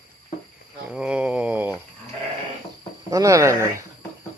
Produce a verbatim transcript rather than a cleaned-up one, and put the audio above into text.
โอ้ นั่นนั่นนั่น